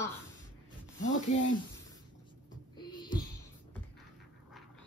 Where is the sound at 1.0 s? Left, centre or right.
Centre.